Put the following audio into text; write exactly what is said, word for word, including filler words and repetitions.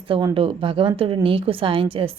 ఉండు, భగవంతుడు నీకు సాయం చేస్తాడు.